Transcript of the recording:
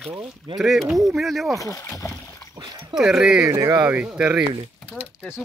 Tres. Mirá el de abajo. Terrible, Gaby, terrible.